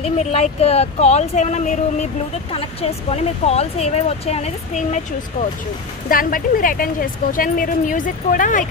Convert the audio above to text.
మీరు like calls ఏమైనా మీరు మీ బ్లూటూత్ కనెక్ట్ చేసుకొని మీరు కాల్స్ ఏవేవి వచ్చాయి అనేది స్క్రీన్ మీద చూసుకోవచ్చు. దాన్ని బట్టి మీరు అటెండ్ చేసుకోవచ్చు. అండ్ మీరు మ్యూజిక్ కూడా.